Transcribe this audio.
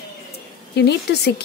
You need to secure